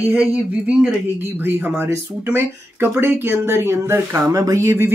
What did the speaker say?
है ये विविंग रहेगी भाई हमारे सूट में, कपड़े के अंदर ही अंदर काम है भाई, ये।